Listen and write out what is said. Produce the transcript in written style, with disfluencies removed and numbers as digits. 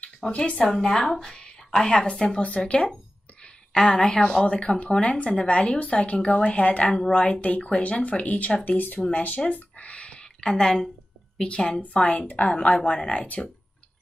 Okay, so now I have a simple circuit and I have all the components and the values, so I can go ahead and write the equation for each of these two meshes, and then we can find I1 and I2.